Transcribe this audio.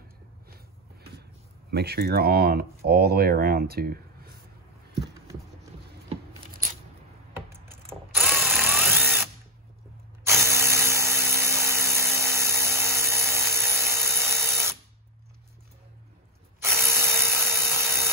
Make sure you're on all the way around too.